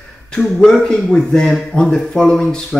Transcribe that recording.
to working with them on the following strategies.